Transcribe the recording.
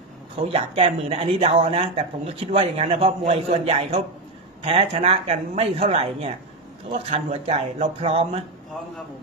เขาอยากแก้มือนะ อันนี้เดาเอานะ แต่ผมก็คิดว่าอย่างนั้นนะเพราะมวยส่วนใหญ่เขาแพ้ชนะกันไม่เท่าไหร่เนี่ยเขาก็คันหัวใจเราพร้อมไหม พร้อมครับผม